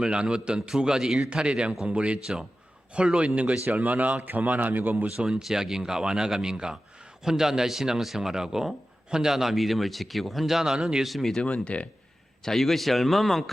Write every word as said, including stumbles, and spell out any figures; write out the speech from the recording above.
나누었던 두 가지 일탈에 대한 공부를 했죠. 홀로 있는 것이 얼마나 교만함이고 무서운 제약인가, 완화감인가. 혼자 나 신앙생활하고 혼자 나 믿음을 지키고 혼자 나는 예수 믿으면 돼. 자, 이것이 얼마만큼